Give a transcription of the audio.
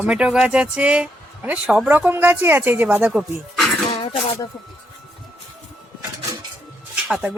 Tomato গাছ আছে, মানে সব রকম গাছই আছে। এই যে বাঁধাকপি। হ্যাঁ, ওটা বাঁধাকপি। পাতাগুলো।